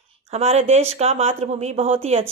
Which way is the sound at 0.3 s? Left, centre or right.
Right.